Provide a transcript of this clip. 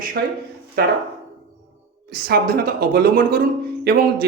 বিষয়ে তারা সাবধানতা অবলম্বন করুন এবং যে।